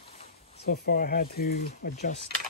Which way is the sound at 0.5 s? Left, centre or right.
Left.